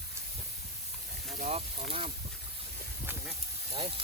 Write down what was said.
มาดอกขอน้ำ ไหน